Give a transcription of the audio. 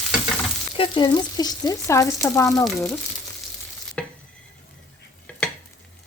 Köftelerimiz pişti. Servis tabağına alıyoruz.